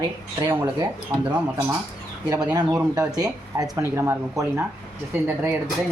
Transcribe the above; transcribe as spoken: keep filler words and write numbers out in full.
Tray உங்களுக்கு வந்துடும் மொத்தமாக. இதில் பார்த்தீங்கன்னா நூறு முட்டை வச்சு ஹேட்ச் பண்ணிக்கிற மாதிரி இருக்கும் கோழினா. ஜஸ்ட் இந்த ட்ரே எடுத்துகிட்டு.